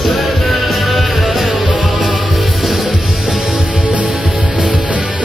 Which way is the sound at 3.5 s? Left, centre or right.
Right.